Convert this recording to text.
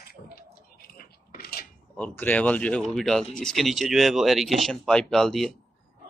और ग्रेवल जो है वो भी डाल दी। इसके नीचे जो है वो इरिगेशन पाइप डाल दी है।